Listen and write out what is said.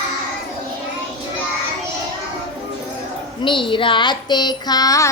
નિરાતે.